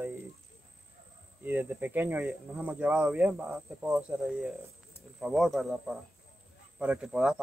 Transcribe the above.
Y desde pequeño nos hemos llevado bien, ¿va? Te puedo hacer ahí el favor, ¿verdad? Para que puedas.